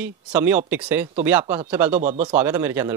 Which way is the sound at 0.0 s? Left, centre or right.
Centre.